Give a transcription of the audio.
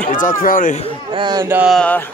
It's all crowded. And.